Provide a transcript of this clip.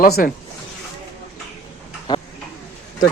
আছেন? হ্যাঁ।